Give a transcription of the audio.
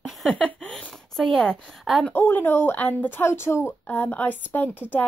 So yeah, all in all, and the total I spent today